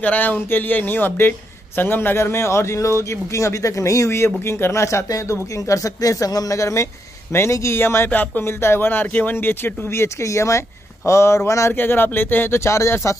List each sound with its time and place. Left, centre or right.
0.0 s a man's voice: left
6.6 s a man's voice: left
10.0 s speech: left
11.7 s a man's voice: left